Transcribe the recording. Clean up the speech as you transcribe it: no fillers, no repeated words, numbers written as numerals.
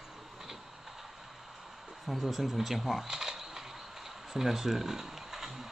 方舟生存进化，现在是。